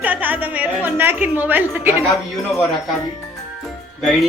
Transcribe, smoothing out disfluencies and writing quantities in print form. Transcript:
હતા તમે હેડફોન નાખીને, મોબાઈલ નાખીને. રકાબી, you know what રકાબી? ગયણી.